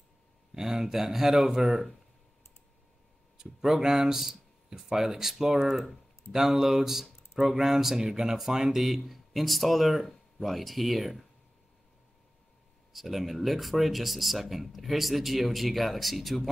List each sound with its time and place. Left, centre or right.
0.6 s speech: centre
3.3 s speech: centre
12.9 s speech: centre